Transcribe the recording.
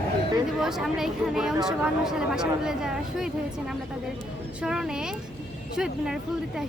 দিবস আমরা এখানে 1952 সালে ভাষা আন্দোলনে যারা শহীদ হয়েছেন, আমরা তাদের স্মরণে শহীদ মিনারে ফুল দিতে।